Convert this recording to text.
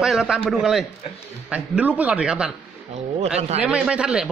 ไปเราตามไปดูกันเลย ไปเดี๋ยวลุกไปก่อนดิครับท่าน โอ้ท่านถ่าย ไม่ทันเลย